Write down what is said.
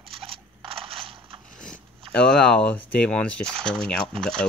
I love how Daevon's just chilling out in the